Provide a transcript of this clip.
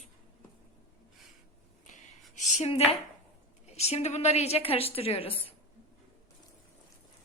Şimdi bunları iyice karıştırıyoruz.